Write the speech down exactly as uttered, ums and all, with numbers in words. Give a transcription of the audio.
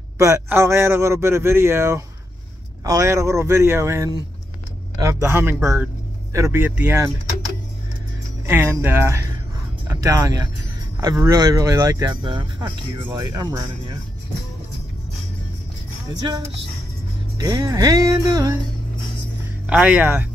But I'll add a little bit of video. I'll add a little video in of the Hummingbird. It'll be at the end. And uh, I'm telling you, I really, really like that bow. Fuck you, light. I'm running you. I just can't handle it. I, uh,